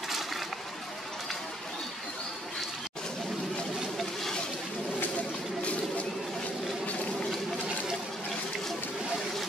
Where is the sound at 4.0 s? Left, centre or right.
Centre.